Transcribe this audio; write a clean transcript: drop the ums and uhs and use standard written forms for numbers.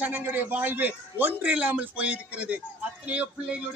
ஜனங்களுடைய வாழ்வு ஒன்று இல்லாமல் போயிருக்கிறது. அத்தனையோ பிள்ளைகளுடைய.